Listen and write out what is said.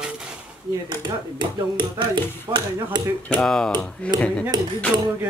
Nyob Điện Biên Đông no tab yus tsis paub tias nyob qhov twg. Nyob Điện Biên Đông.